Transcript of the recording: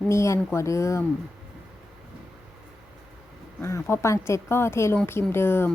เนียนกว่าเดิม พอปั่นเสร็จก็เทลงพิมพ์เดิม